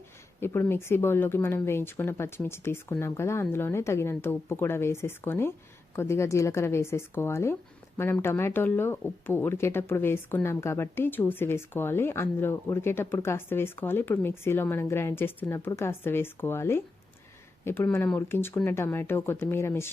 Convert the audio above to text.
ఇప్పుడు మిక్సీ బౌల్లోకి మనం వేయించుకున్న పచ్చిమిర్చి తీసుకున్నాం కదా, అందులోనే తగినంత ఉప్పు కూడా వేసేసుకొని కొద్దిగా జీలకర్ర వేసేసుకోవాలి. మనం టమాటోల్లో ఉప్పు ఉడికేటప్పుడు వేసుకున్నాం కాబట్టి చూసి వేసుకోవాలి. అందులో ఉడికేటప్పుడు కాస్త వేసుకోవాలి. ఇప్పుడు మిక్సీలో మనం గ్రైండ్ చేస్తున్నప్పుడు కాస్త వేసుకోవాలి. ఇప్పుడు మనం ఉడికించుకున్న టమాటో కొత్తిమీర మిశ్రమం.